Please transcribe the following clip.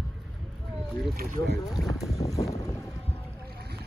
Beautiful sight.